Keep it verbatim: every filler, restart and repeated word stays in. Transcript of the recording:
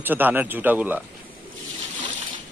হচ্ছে ধানের ঝুটাগুলা।